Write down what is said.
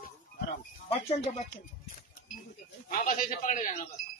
बच्चन के, बच्चन। हाँ, बस ऐसे पकड़े रहना बस।